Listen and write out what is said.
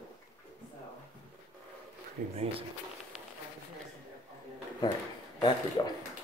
Pretty amazing. All right, back we go.